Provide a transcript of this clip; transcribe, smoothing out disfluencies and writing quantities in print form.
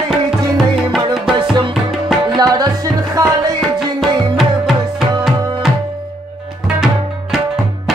جینۍ مړ به شم، لاړه شین خالۍ جینۍ مړ به شم.